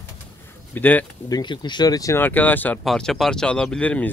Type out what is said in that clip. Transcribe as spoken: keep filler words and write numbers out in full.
Bir de dünkü kuşlar için arkadaşlar parça parça alabilir miyiz?